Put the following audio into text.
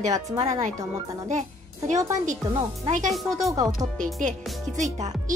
ではつまらないと思ったので、サリオバンディットの内外装動画を撮っていて気づいたい